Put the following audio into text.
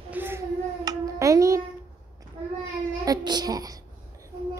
I need a chest.